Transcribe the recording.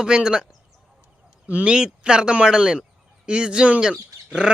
చూపించిన నీ తర్వాత మోడల్ నేను ఇది చూపించాను.